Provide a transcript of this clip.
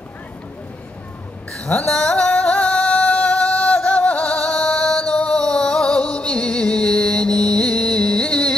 神奈川の海に。